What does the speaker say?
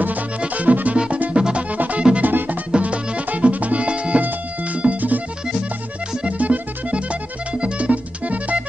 (no speech)